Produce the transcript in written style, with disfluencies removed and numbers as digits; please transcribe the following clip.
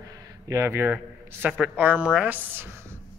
You have your separate armrests.